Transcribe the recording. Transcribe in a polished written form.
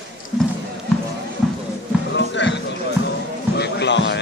Klong.